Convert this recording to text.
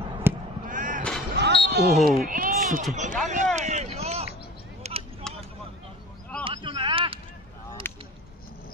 Oh, co to?